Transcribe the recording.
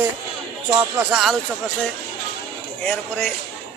Chop আছে, আলু chop আছে, এরপরে।